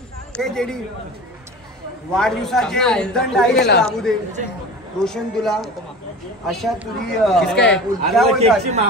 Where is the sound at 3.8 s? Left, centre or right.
Centre.